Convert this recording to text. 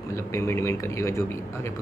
मतलब पेमेंट वेमेंट करिएगा जो भी आगे।